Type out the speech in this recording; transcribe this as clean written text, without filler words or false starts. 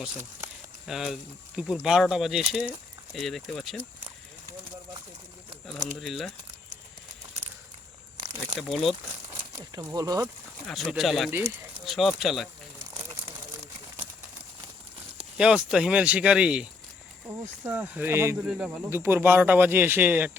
আর দুপুর 12টা বাজে এসে এই যে দেখতে পাচ্ছেন, আলহামদুলিল্লাহ, একটা বলদ, একটা বলদ আর সব চালাক, সব চালাক। কি অবস্থা হিমেল শিকারি? অবস্থা আলহামদুলিল্লাহ ভালো। দুপুর 12টা বাজে এসে একটা।